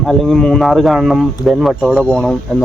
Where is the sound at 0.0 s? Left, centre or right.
Centre.